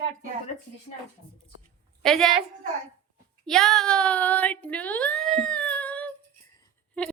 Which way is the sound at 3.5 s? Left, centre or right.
Centre.